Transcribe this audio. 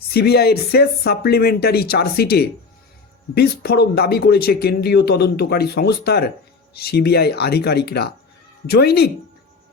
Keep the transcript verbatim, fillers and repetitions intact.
সিবিআইয়ের শেষ সাপ্লিমেন্টারি চার্জশিটে বিস্ফোরক দাবি করেছে কেন্দ্রীয় তদন্তকারী সংস্থার সিবিআই আধিকারিকরা। জৈনিক।